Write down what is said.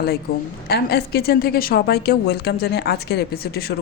আলাইকুম। MS kitchen থেকে সবাইকে welcome জানিয়ে আজকের এপিসোডটি শুরু।